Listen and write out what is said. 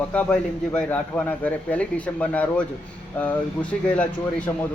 બકાભાઈ લીમજીભાઈ રાઠવાના ઘરે 1 ડિસેમ્બરના રોજ ઘૂસી ગયેલા ચોર ઈસમો.